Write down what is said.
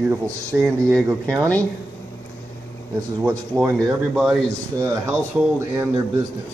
Beautiful San Diego County. This is what's flowing to everybody's household and their business.